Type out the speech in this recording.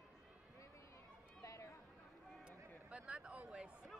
Really better. But not always.